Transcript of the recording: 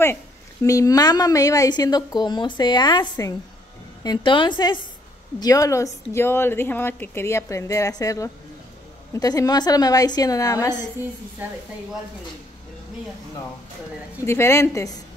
Fue? Mi mamá me iba diciendo cómo se hacen. Entonces yo le dije a mamá que quería aprender a hacerlo. Entonces mi mamá solo me va diciendo nada más. Ahora decís si sabe, está igual que los míos. No. Lo de la chica. Diferentes.